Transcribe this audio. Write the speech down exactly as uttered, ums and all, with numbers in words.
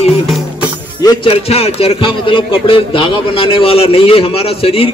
ये चरखा चरखा मतलब कपड़े धागा बनाने वाला नहीं है, हमारा शरीर।